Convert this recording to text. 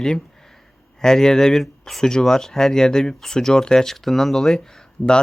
Her yerde bir pusucu var. Her yerde bir pusucu ortaya çıktığından dolayı daha